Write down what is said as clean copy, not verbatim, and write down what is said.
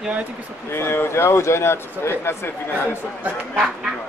Yeah, I think it's okay. Ine uja uja ina na saving na.